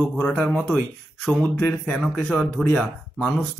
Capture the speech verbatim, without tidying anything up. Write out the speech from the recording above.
ঘোড়াটার মতোই সমুদ্রের ফেনকেশর ধরিয়া মানুষ।